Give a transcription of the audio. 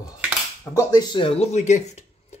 I've got this lovely gift.